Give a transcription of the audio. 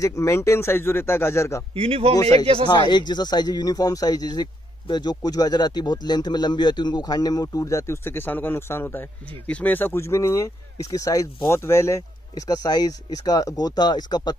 एक maintain size जो रहता है गाजर का, यूनिफॉर्म एक जैसा। हाँ, एक जैसा साइज है, यूनिफॉर्म साइज है। जैसे जो कुछ गाजर आती है बहुत लेंथ में लंबी होती है, उनको उखाड़ने में वो टूट जाती है, उससे किसानों का नुकसान होता है। इसमें ऐसा कुछ भी नहीं है। इसकी साइज बहुत वेल है, इसका साइज, इसका गोता, इसका पत्ता।